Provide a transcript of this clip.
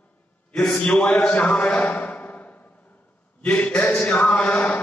ये COH यहां आया, ये H यहां आया।